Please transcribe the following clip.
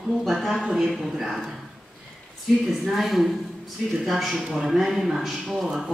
Kluba tako lijepog grada. Svi te znaju, svi te tapšu po ramenima, škola,